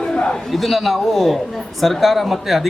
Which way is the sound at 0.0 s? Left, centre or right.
Left.